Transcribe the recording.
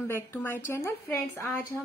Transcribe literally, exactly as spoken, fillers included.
Back to my channel friends. आज हम।